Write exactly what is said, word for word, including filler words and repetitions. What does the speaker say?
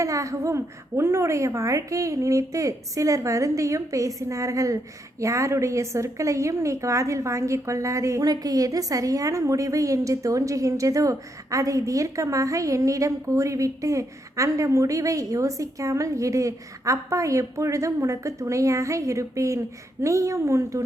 ஆகவும் உன்னுடைய வாழ்க்கையை நினைத்து சிலர் வருந்தியும் பேசினார்கள். யாருடைய சொற்களையும் நீ காதில் வாங்கிக் கொள்ளாதே. உனக்கு எது சரியான முடிவு என்று தோன்றுகின்றதோ அதை தீர்க்கமாக என்னிடம் கூறிவிட்டு அந்த முடிவை யோசிக்காமல் எடு. அப்பா எப்பொழுதும் உனக்கு துணையாக இருப்பேன். நீயும் உன்.